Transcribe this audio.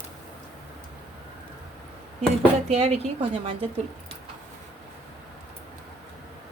இது கூட தேவைக்கு கொஞ்சம் மஞ்சத்தூள்.